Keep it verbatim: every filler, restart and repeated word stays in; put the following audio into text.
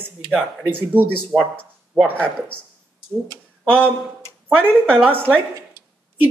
To be done. And if you do this, what, what happens? Um, finally, my last slide.